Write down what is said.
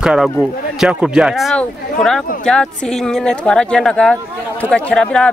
Karago cyangwa ku byatsi? Kurara ku byatsi nyine, twaragendaga tugakera biriya.